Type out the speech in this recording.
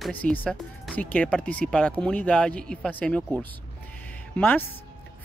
Precisa se quer participar da comunidade e fazer meu curso. Mas